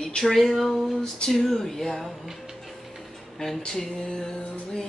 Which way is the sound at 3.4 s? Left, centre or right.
Centre.